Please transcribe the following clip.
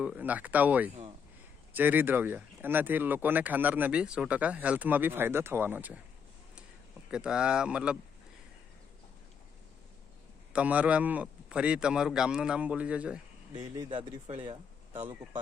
નાખતા હોય ઝેરી દ્રવ્ય, એનાથી લોકોને ખાનારને બી 100% હેલ્થમાં બી ફાયદો થવાનો છે. ઓકે, તો આ મતલબ તમારું એમ ફરી તમારું ગામનું નામ બોલી જજો. ડેલી દાદરી ફળિયા, તાલુકો.